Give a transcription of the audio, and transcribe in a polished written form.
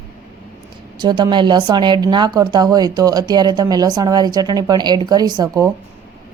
જો તમે લસણ એડ ના કરતા હોય તો અત્યારે તમે લસણવાળી ચટણી પણ એડ કરી શકો.